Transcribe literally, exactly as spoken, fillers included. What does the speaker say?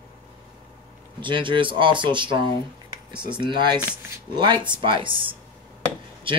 Ginger is also strong. It's a nice light spice.